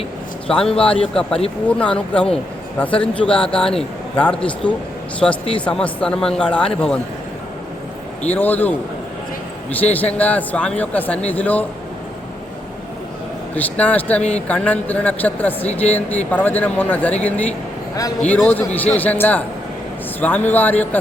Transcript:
స్వామివారి యొక్క పరిపూర్ణ అనుగ్రహము ప్రసరించుగాక అని ప్రార్థిస్తూ స్వస్తి సమస్తన్మంగళాని భవంతు. ఈరోజు విశేషంగా స్వామి యొక్క సన్నిధిలో కృష్ణాష్టమి కణ్ణన్ తిరునక్షత్ర శ్రీ జయంతి పర్వదినం మొన్న జరిగింది. ఈరోజు విశేషంగా స్వామివారి యొక్క